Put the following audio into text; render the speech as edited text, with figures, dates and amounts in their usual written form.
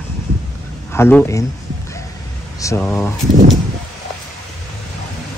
Haluin. So,